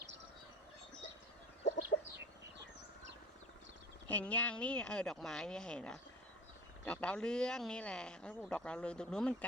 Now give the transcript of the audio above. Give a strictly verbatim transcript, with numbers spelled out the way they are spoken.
เห็นย่างนี่เออดอกไม้เนี่ยเห็นนะ ดอกดาวเรืองนี่แหละเขาปลูกดอกดาวเรืองตรงนู้นมันกัน